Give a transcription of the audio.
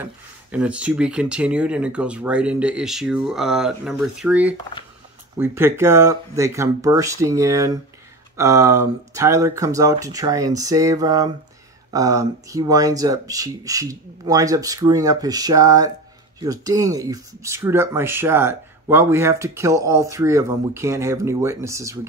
And it's to be continued, and it goes right into issue number 3. We pick up, they come bursting in. Tyler comes out to try and save him. He winds up, she winds up screwing up his shot. She goes, dang it, you screwed up my shot. Well, we have to kill all three of them. We can't have any witnesses. We